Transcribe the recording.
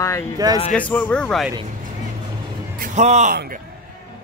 Hi, you guys, guess what we're riding? Kong!